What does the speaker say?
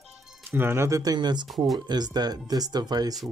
Now, another thing that's cool is that this device